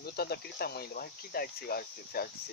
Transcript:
O meu tá daquele tamanho, mas que idade você acha que você